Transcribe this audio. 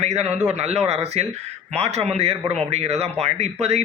அன்னைக்கு தான் வந்து ஒரு நல்ல ஒரு அரசியல் மாற்றம் வந்து ஏற்படும் அப்படிங்கிறது தான் பாயிண்ட். இப்போதைக்கு.